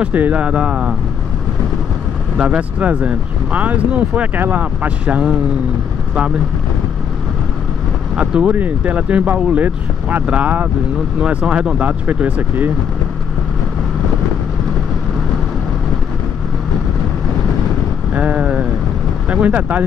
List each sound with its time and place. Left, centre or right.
0.0 s speech: centre
2.3 s speech: centre
8.2 s speech: centre
18.1 s vehicle: centre
19.2 s speech: centre